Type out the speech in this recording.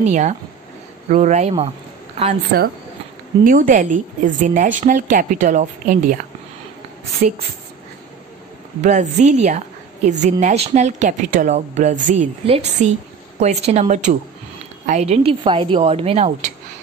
Roraima. Answer: New Delhi is the national capital of India. 6. Brasilia is the national capital of Brazil. Let's see question number 2. Identify the odd man out.